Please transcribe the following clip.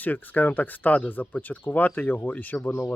Скажімо так, стадо, започаткувати його і щоб воно у вас.